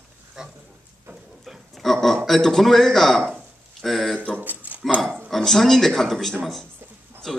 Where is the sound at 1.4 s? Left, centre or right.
Centre.